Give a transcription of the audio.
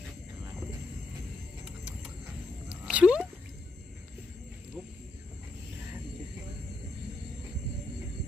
Chú.